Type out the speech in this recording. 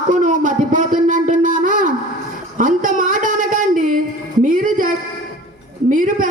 నాకును మతిపోతుందంటున్నానా? అంత మాట అనకండి. మీరు.